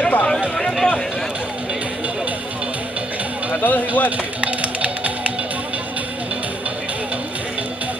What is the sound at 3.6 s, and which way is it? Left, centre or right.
Speech, left.